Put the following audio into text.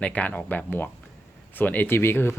ในการออกแบบหมวก ส่วน AGV ก็คือ